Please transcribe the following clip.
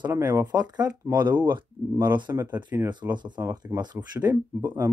وسلم وفات کرد. ما در او وقت مراسم تدفین رسول الله صلی الله علیه و وقتی که مصروف شدیم.